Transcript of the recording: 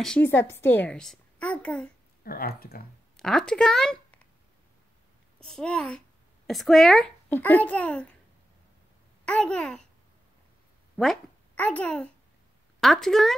She's upstairs. Octagon. Or octagon. Octagon? Yeah. A square? Octagon. Octagon. What? Octagon. Octagon?